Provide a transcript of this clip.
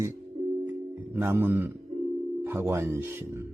남은 박완신.